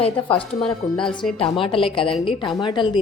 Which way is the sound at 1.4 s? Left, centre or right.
Centre.